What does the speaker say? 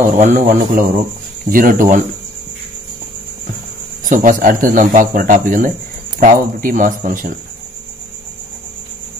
ஒரு 1 1க்குள்ளே வரும், 0 to 1. So first அடுத்தது நம்ம பார்க்க போகிற டாபிக் வந்து probability mass function.